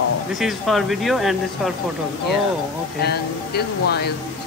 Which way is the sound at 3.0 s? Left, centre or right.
Left.